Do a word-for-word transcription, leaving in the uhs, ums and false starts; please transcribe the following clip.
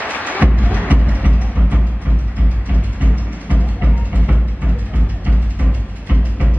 (no speech)